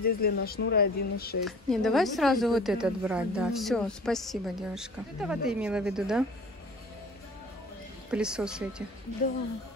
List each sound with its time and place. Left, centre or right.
0.0 s speech: left
1.4 s a woman's voice: centre
8.1 s a woman's voice: centre